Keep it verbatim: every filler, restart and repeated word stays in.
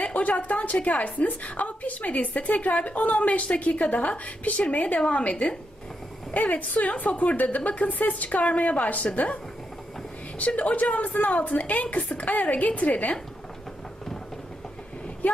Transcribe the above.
Ocaktan çekersiniz. Ama pişmediyse tekrar bir on on beş dakika daha pişirmeye devam edin. Evet, suyum fokurdadı. Bakın ses çıkarmaya başladı. Şimdi ocağımızın altını en kısık ayara getirelim.